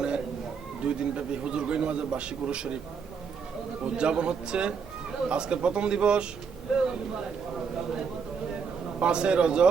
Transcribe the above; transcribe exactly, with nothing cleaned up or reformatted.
দুই দিন ব্যাপী হুজুর গরিব নওয়াজের বার্ষিক উরুস শরীফ উদযাপন হচ্ছে। আজকে প্রথম দিবস পাঁচই রজব।